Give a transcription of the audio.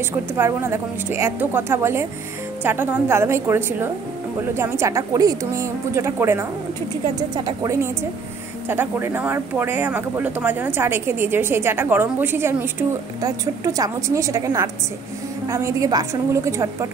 করতে পারবো না। দেখো মিষ্টু এত কথা বলে। চাটা তোমার দাদাভাই করেছিল, বললো যে আমি চাটা করি, তুমি পুজোটা করে নাও। ঠিক আছে, চাটা করে নিয়েছে। চাটা করে নেওয়ার পরে আমাকে বললো তোমার জন্য চা রেখে দিয়েছে। সেই চাটা গরম বসিয়েছে, আর মিষ্টু একটা ছোট্ট চামচ নিয়ে সেটাকে নাড়ছে। আমি এদিকে বাসনগুলোকে ঝটপট।